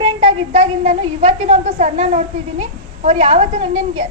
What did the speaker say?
Student ಆಗಿದ್ದಾಗಿಂದನೂ ಇವತ್ತಿನವರೆಗೂ ಸರ್ನ ನೋಡ್ತಿದ್ದೀನಿ. ಅವ್ರು ಯಾವತ್ತೂ ನಿನ್ಗೆ.